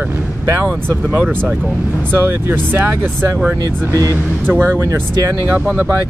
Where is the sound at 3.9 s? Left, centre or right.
Right.